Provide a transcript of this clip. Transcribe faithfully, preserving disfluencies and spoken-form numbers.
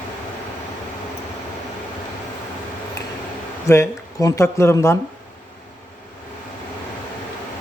Ve kontaklarımdan.